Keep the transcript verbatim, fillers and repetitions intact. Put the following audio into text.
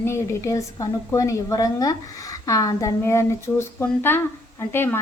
Details కనుక్కొని వివరంగా దాని మీద చూసుకుంటా అంటే.